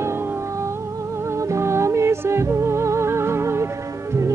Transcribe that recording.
Amami se vuoi.